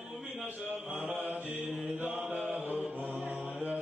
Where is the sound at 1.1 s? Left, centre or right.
Right.